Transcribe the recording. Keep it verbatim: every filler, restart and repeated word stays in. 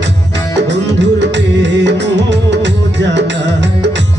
বন্ধুর প্রেম জ্বালায়।